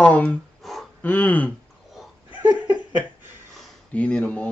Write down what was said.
Do you need a moment?